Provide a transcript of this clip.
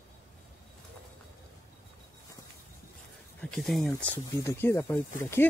Aqui tem a subida aqui, dá pra ir por aqui?